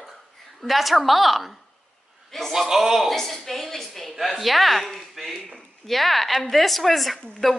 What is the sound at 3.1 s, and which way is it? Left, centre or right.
A woman's voice, centre.